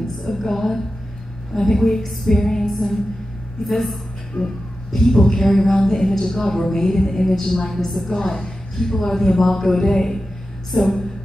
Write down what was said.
Of God. And I think we experience him. He says, people carry around the image of God. We're made in the image and likeness of God. People are the Imago Dei. So